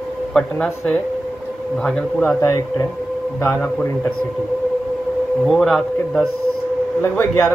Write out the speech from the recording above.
पटना से भागलपुर आता है एक ट्रेन, दानापुर इंटरसिटी, वो रात के 10 लगभग 11।